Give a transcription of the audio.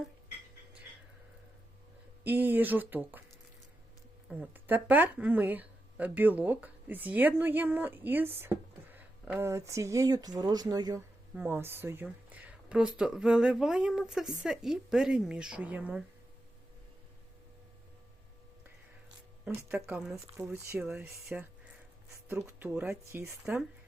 І жовток. От. Тепер ми білок з'єднуємо із цією творожною масою. Просто виливаємо це все і перемішуємо. Ось така в нас вийшла структура тіста.